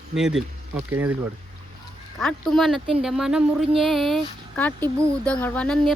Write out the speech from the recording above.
നേതിൽ. Okay, നേതിൽ പാട്. കാട്ടുമനത്തിന്റെ മനം മുറിഞ്ഞേ കാട്ടിഭൂതങ്ങൾ വനം.